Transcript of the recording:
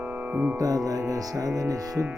ಉಂಟಾದಾಗ ಸಾಧನೆ ಶುದ್ಧ.